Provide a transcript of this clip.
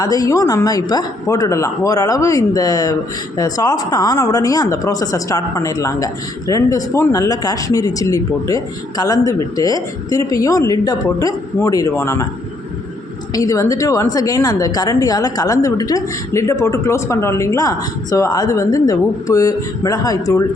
அதையும் நம்ம இப்போ போட்டுடலாம். ஓரளவு இந்த சாஃப்ட் ஆன உடனே அந்த ப்ராசஸை ஸ்டார்ட் பண்ணிடலாங்க. 2 ஸ்பூன் நல்ல காஷ்மீரி சில்லி போட்டு கலந்து விட்டு திருப்பியும் லிட்டை போட்டு மூடிடுவோம் நம்ம. இது வந்துட்டு ஒன்ஸ் அகெயின் அந்த கரண்டியால் கலந்து விட்டுட்டு லிட்டை போட்டு க்ளோஸ் பண்ணுறோம் இல்லைங்களா? ஸோ அது வந்து இந்த உப்பு, மிளகாய்த்தூள்.